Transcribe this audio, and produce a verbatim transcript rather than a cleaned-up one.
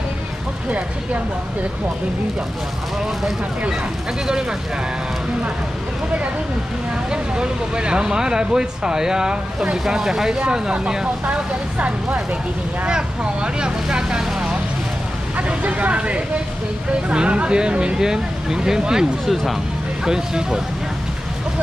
我起来七点半，一个看平平常常，我我免通紧啊。啊，结果你嘛是来啊？我欲来买物件。你毋是讲你无欲来？人嘛爱来买菜啊，都毋是干焦食海产啊尔。我惊你散，我会袂记你啊。你也看我，你也无炸单哦。啊，你这早明天，明天，明天第五市场跟西屯。